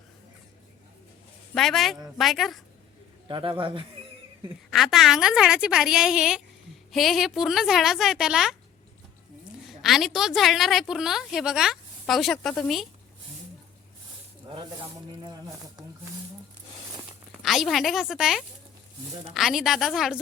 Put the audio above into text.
Bye bye bye कर. Tata, bye bye. आता अंगण झाडाची बारी आहे. हे हे हे पूर्ण झाडाचं आहे त्याला आणि तोच झाडणार आहे पूर्ण. हे बघा, पाहू शकता तुम्ही. घरातलं काम मी नाही करणार तर कोण करणार? आई भांडे घासत आहे आणि दादा झाड.